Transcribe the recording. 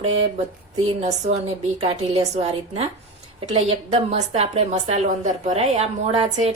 આપણે બધી નસો અને બી કાઢી લેશું આ રીતના, એટલે એકદમ મસ્ત આપણે મસાલો અંદર ભરાય. આ મોડા છે.